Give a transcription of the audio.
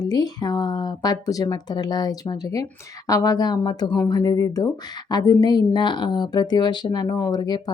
ಪಾದ ಪೂಜೆ ಮಾಡ್ತಾರಲ್ಲ ಯಜಮಾನ್ರಿಗೆ, ಆವಾಗ ಅಮ್ಮ ತೊಗೊಂಬಂದಿದ್ದು. ಅದನ್ನೇ ಇನ್ನು ಪ್ರತಿ ವರ್ಷ ನಾನು ಅವ್ರಿಗೆ.